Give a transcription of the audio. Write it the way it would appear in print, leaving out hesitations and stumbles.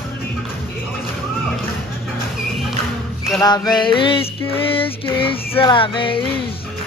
Salameh इश्क इश्क इश्क सलामे इश्क।